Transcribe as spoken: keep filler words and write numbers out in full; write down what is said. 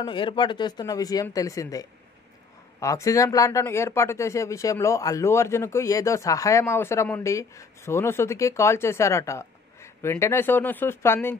ఏర్పాటు చేస్తున్న విషయం తెలిసిందే. ఆక్సిజన్ ప్లాంట్లను ఏర్పాటు చేసే విషయంలో అల్లు అర్జున్కు ఏదో సహాయం అవసరం ఉండి సోనూ సూద్కి కాల్ చేశారట. వెంటనే సోనూ సూద్ స్పందించి.